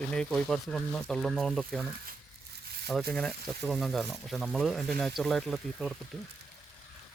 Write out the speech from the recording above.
പിന്നെ ഈ കോഴി പാർട്സ് കൊണ്ട് തള്ളുന്നതുകൊണ്ടൊക്കെയാണ് അതൊക്കെ ഇങ്ങനെ ചത്തു പൊങ്ങാൻ കാരണം. പക്ഷേ നമ്മൾ അതിന്റെ നാച്ചുറലായിട്ടുള്ള തീറ്റ കൊടുത്തിട്ട്.